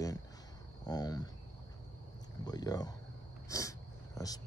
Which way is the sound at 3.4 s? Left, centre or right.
Centre.